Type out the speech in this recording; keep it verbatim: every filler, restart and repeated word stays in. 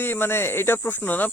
মানে এটা প্রশ্ন না।